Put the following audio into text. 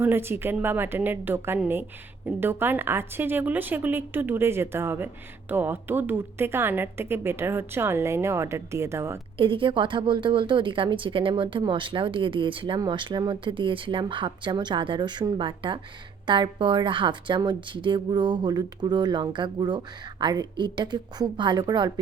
কোনো চিকেন বা মাটনের দোকান নেই। দোকান আছে যেগুলো, সেগুলো একটু দূরে যেতে হবে। তো অত দূর থেকে আনার থেকে বেটার হচ্ছে অনলাইনে অর্ডার দিয়ে দেওয়া। এদিকে কথা বলতে বলতে ওদিকে আমি চিকেনের মধ্যে মশলাও দিয়ে দিয়েছিলাম। মশলার মধ্যে দিয়েছিলাম হাফ চামচ আদা রসুন বাটা, তারপর হাফ চামচ জিরে গুঁড়ো, হলুদ গুঁড়ো, লঙ্কা গুঁড়ো। আর এটাকে খুব ভালো করে অল্প।